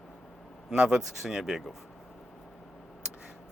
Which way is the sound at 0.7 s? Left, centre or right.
Centre.